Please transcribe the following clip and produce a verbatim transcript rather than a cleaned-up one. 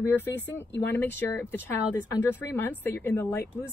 Rear facing, you wanna make sure if the child is under three months that you're in the light blue.